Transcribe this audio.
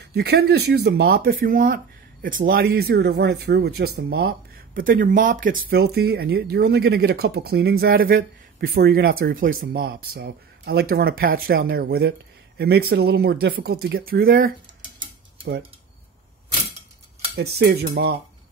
You can just use the mop if you want. It's a lot easier to run it through with just the mop, but then your mop gets filthy and you're only going to get a couple cleanings out of it before you're going to have to replace the mop. So I like to run a patch down there with it. It makes it a little more difficult to get through there, but it saves your mop.